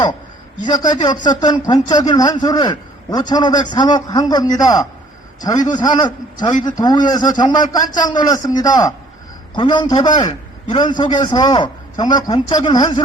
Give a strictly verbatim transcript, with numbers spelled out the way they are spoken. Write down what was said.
이제까지 없었던 공적인 환수를 오천오백삼억 한 겁니다. 저희도 산업, 저희도 도의에서 정말 깜짝 놀랐습니다. 공영개발 이런 속에서 정말 공적인 환수를